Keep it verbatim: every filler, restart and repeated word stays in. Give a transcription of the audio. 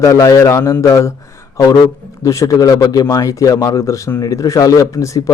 Lawyer ಆನಂದ ಅವರು ದುಶ್ಚಟಗಳ ಬಗ್ಗೆ ಮಾಹಿತಿಯ ಮಾರ್ಗದರ್ಶನ ನೀಡಿದರು. ಶಾಲೆಯ ಪ್ರಿನ್ಸಿಪಾಲ್.